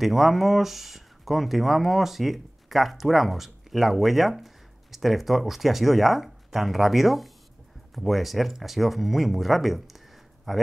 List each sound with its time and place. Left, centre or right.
0.0 s speech: centre